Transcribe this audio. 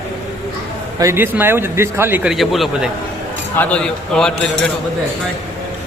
હવે ડીશમાં આવ્યું છે, ડીશ ખાલી કરી છે. બોલો બધા, આ તો વાત લઈને બેઠો. બધા ખાય.